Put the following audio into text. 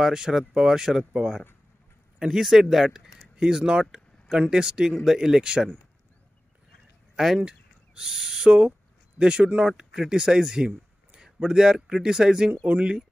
Sharad Pawar, Sharad Pawar. And he said that he is not contesting the election, and so they should not criticize him. But they are criticizing only.